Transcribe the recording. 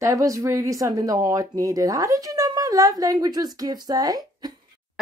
That was really something the heart needed. How did you know my love language was gifts, eh?